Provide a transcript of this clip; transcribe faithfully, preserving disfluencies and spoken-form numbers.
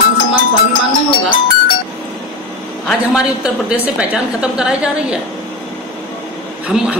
मान सम्मान स्वाभिमान नहीं होगा? आज हमारी उत्तर प्रदेश से पहचान खत्म कराई जा रही है। हम।